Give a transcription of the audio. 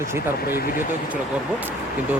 তারপরে এই ভিডিওতেও কিছুটা করব, কিন্তু।